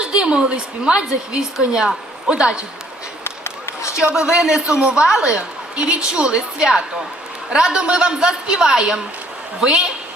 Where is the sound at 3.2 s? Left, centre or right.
Left.